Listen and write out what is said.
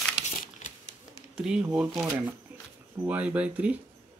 3 whole power n, 2i by 3.